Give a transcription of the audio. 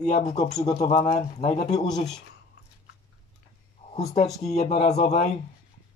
Jabłko przygotowane. Najlepiej użyć chusteczki jednorazowej.